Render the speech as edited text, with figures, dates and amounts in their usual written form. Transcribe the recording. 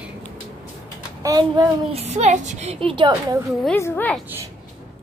And when we switch, you don't know who is which.